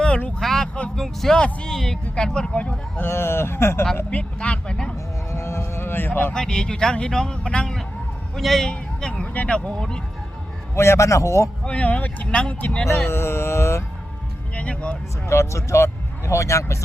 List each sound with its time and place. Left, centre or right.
0.3 s a sound: centre
0.9 s speech: centre
3.0 s speech: left
4.1 s a sound: centre
5.3 s a sound: left
6.3 s speech: centre
10.8 s speech: left
11.6 s speech: centre
13.1 s speech: left
14.5 s speech: centre
15.3 s speech: left